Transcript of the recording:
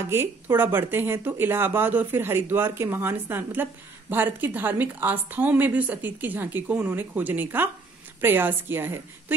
आगे थोड़ा बढ़ते हैं तो इलाहाबाद और फिर हरिद्वार के महान स्नान, मतलब भारत की धार्मिक आस्थाओं में भी उस अतीत की झांकी को उन्होंने खोजने का प्रयास किया है। तो।